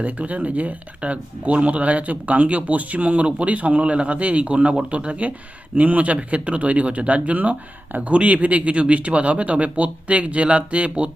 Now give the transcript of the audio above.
দেখতে পাচ্ছেন এই যে একটা গোল মতো দেখা যাচ্ছে, গাঙ্গেয় পশ্চিমবঙ্গের উপরেই সংলগ্ন এলাকাতে এই ঘূর্ণাবর্তটাকে নিম্নচাপ ক্ষেত্র তৈরি হচ্ছে, তার জন্য ঘুরিয়ে ফিরিয়ে কিছু বৃষ্টিপাত হবে। তবে প্রত্যেক জেলাতে